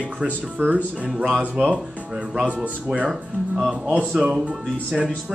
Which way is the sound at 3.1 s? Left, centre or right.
Centre.